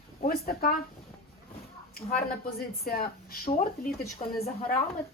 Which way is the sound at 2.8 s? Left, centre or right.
Left.